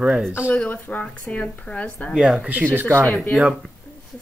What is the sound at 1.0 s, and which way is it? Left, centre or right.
A woman's voice, centre.